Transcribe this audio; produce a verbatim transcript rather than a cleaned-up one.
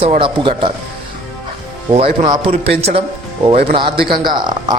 వాడు అప్పు కట్టాలి. ఓ వైపున అప్పును పెంచడం, ఓ వైపున ఆర్థికంగా.